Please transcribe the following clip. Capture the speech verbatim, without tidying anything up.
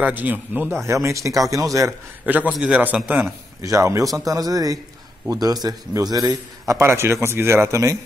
Zeradinho. Não dá, realmente tem carro que não zera. Eu já consegui zerar Santana? Já, o meu Santana eu zerei. O Duster, meu zerei. A Parati já consegui zerar também.